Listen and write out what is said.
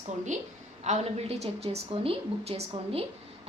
చేసుకోండి. Availability check చేసుకొని book చేసుకోండి.